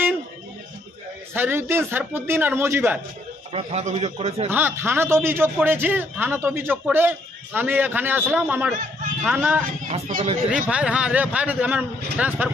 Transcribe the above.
সারিউদ্দিন, সরফুদ্দিন আর মজিবার। আপনারা থানাতে অভিযোগ করেছেন? হ্যাঁ, থানাতে অভিযোগ করেছি। থানাতে অভিযোগ করে আমি এখানে আসলাম। আমার থানা হাসপাতালে রেফার, হ্যাঁ, রেফার আমার ট্রান্সফার।